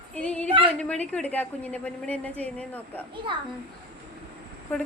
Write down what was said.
ഇനി പൊന്നുമണിക്ക് കൊടുക്കാം. കുഞ്ഞിനെ പൊന്നുമണി എന്നാ ചെയ്യുന്നതെന്ന് നോക്കാം. കൊടു.